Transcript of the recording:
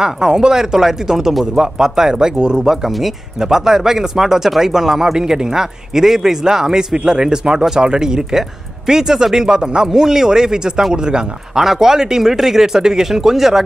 9,999 ரூபா, 10,000 ரூபாய்க்கு ஒரு ரூபா கம்மி. இந்த 10,000 ரூபாய்க்கு இந்த ஸ்மார்ட் வாட்சை ட்ரை பண்ணலாமா அப்படின்னு கேட்டிங்கன்னா, இதே ப்ரைஸில் அமேஸ்ஃபிட்டில் ரெண்டு smart watch already இருக்குது. ஃபீச்சர்ஸ் அப்படின்னு பார்த்தோம்னா மூணுலேயும் ஒரே ஃபீச்சர்ஸ் தான் கொடுத்துருக்காங்க. ஆனால் quality, military great certification, கொஞ்சம்.